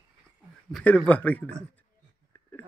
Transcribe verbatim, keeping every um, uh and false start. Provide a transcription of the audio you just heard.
मेरे बाहर।